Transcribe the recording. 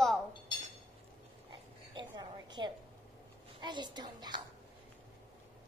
It's not really cute. I just don't know.